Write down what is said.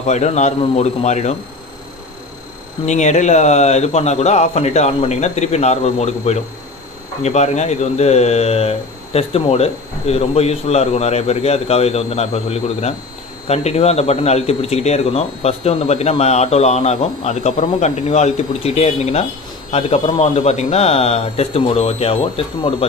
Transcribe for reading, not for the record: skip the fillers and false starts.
ஆகிடும், நார்மல் மோடுக்கு மாறிடும். நீங்கள் இடையில இது பண்ணால் கூட ஆஃப் பண்ணிவிட்டு ஆன் பண்ணிங்கன்னா திருப்பி நார்மல் மோடுக்கு போயிடும். இங்கே பாருங்கள், இது வந்து டெஸ்ட் மோடு. இது ரொம்ப யூஸ்ஃபுல்லாக இருக்கும் நிறைய பேருக்கு. அதுக்காக இதை வந்து நான் இப்போ சொல்லிக் கொடுக்குறேன். கண்டினியூவாக அந்த பட்டனை அழுத்தி பிடிச்சிக்கிட்டே இருக்கணும். ஃபஸ்ட்டு வந்து பார்த்திங்கன்னா ஆட்டோவில் ஆன் ஆகும். அதுக்கப்புறமும் கண்டினியூவாக அழுத்தி பிடிச்சிக்கிட்டே இருந்தீங்கன்னா அதுக்கப்புறமா வந்து பார்த்திங்கன்னா test mode okay ஆகும். Test mode.